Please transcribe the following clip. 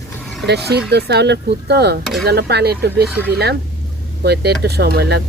এটা সিদ্ধ চাউলের খুদ তো, এই জন্য পানি একটু বেশি দিলাম, হইতে একটু সময় লাগবে।